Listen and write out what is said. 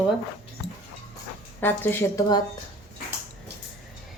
রাত্রে সেদ্ধ ভাত।